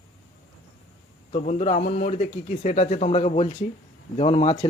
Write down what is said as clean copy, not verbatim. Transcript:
তো বন্ধুরা, আমন মৌরিতে কী কী সেট আছে তোমরাকে বলছি। যেমন মা ছেলে।